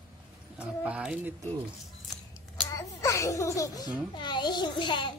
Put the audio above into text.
Ngapain itu? Mainan.